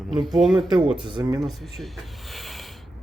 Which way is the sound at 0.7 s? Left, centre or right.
Right.